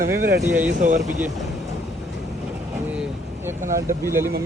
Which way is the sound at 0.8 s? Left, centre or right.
Right.